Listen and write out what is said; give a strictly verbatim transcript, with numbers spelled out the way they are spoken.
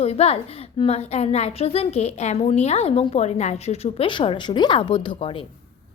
শৈবাল নাইট্রোজেনকে অ্যামোনিয়া এবং পরে নাইট্রেট রূপে সরাসরি আবদ্ধ করে।